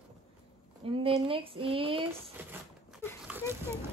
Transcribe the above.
And then next is